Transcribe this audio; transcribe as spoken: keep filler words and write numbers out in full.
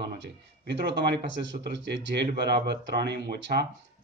છે. મિત્રો, તમારી પાસે સૂત્ર છે ઝેડ બરાબર ત્રણ એમ ઓછા.